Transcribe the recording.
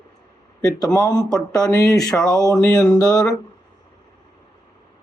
એ તમામ પટ્ટાની શાળાઓની અંદર.